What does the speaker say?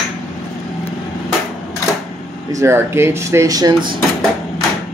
These are our gauge stations.